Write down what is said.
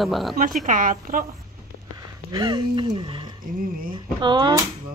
Banget. Masih katro. Ini nih. Oh.